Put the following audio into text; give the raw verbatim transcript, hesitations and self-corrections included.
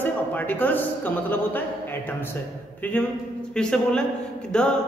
है और पार्टिकल्स का मतलब होता है एटम्स है। फिर फिर से बोल रहे हैं कि द।